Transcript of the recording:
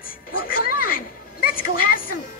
Well, come on. Let's go have some.